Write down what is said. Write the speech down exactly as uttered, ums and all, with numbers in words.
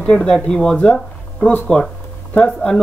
That he was a true Scot. Thus.